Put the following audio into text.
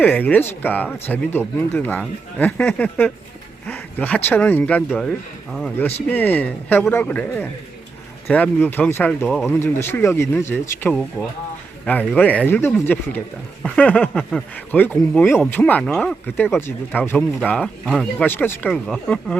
왜 그랬을까? 재미도 없는데 난. 그 하찮은 인간들 열심히 해보라 그래. 대한민국 경찰도 어느 정도 실력이 있는지 지켜보고. 야, 이걸 애들도 문제 풀겠다. 거기 공범이 엄청 많아. 그때까지도 다 전부 다. 누가 시켰을까 그거.